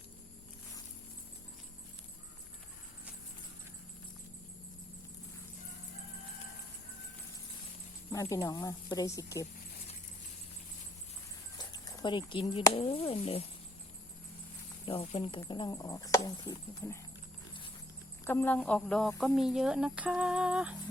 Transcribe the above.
มาพี่น้องมา ผู้ใดสิเก็บ พอได้กินอยู่เด้อ เด้อ ดอกเพิ่นก็กำลังออกเสียงที่นี่นะ กำลังออกดอกก็มีเยอะนะคะ